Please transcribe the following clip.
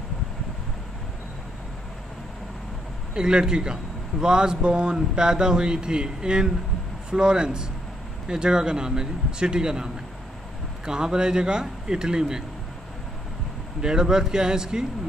एक लड़की का, वाज बॉर्न पैदा हुई थी, इन फ्लोरेंस, ये जगह का नाम है जी, सिटी का नाम है। कहाँ पर है जगह? इटली में। Date of birth क्या है इसकी?